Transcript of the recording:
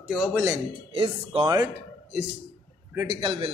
Turbulent is called is critical.